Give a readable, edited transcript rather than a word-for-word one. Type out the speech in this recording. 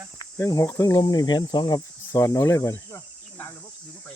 เทั้งหกเทั้งลมนี่แผนสองครับสอนเอาเลยบัดนี้